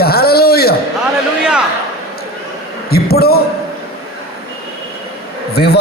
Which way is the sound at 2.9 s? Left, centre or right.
Left.